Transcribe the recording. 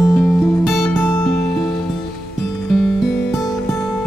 (no speech)